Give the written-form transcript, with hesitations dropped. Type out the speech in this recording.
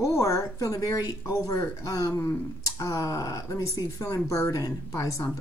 Or feeling very over, let me see, feeling burdened by something.